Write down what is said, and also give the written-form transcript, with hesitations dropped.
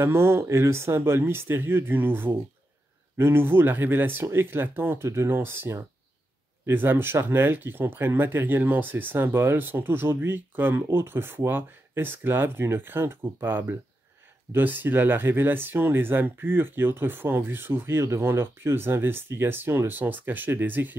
Diamant est le symbole mystérieux du nouveau. Le nouveau, la révélation éclatante de l'ancien. Les âmes charnelles qui comprennent matériellement ces symboles sont aujourd'hui, comme autrefois, esclaves d'une crainte coupable. Dociles à la révélation, les âmes pures qui autrefois ont vu s'ouvrir devant leurs pieuses investigations le sens caché des Écritures,